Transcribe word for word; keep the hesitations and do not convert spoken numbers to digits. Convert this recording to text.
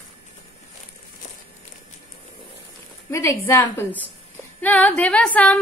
With examples. Now there were some